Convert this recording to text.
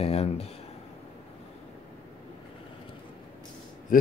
And this